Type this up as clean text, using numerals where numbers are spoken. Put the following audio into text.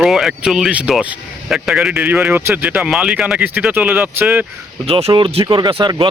4110 একটা গাড়ি ডেলিভারি হচ্ছে, যেটা মালিকানা কিস্তিতে চলে যাচ্ছে যশোর ঝিকরগাছার।